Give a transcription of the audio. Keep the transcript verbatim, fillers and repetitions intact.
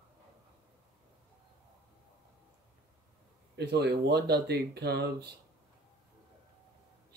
It's only one nothing Cubs.